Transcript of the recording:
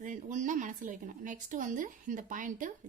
ஒன்றை மனசில் வைக்கணும். நெக்ஸ்ட்டு வந்து இந்த பாயிண்ட்டு.